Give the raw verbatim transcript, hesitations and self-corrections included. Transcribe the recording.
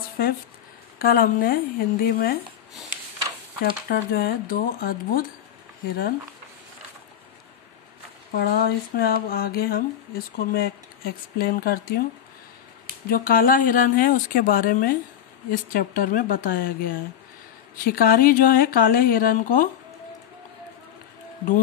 Fifth. कल हमने हिंदी में चैप्टर जो है दो अद्भुत हिरन पढ़ा। इसमें अब आगे हम इसको मैं एक्सप्लेन करती हूँ। जो काला हिरन है उसके बारे में इस चैप्टर में बताया गया है। शिकारी जो है काले हिरन को ढूंढ।